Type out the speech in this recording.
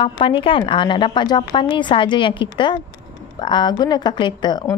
Jawapan ni kan, nak dapat jawapan ni sahaja yang kita guna kalkulator.